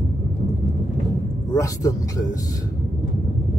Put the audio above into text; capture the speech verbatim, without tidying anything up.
Ruston Close.